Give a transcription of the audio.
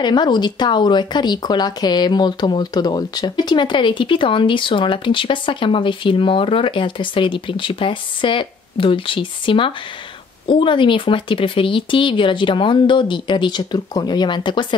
Maru di Tauro e Caricola, che è molto molto dolce. Le ultime tre dei tipi tondi sono La principessa che amava i film horror e altre storie di principesse, dolcissima. Uno dei miei fumetti preferiti, Viola Giramondo di Radice Turconi, ovviamente. Questa è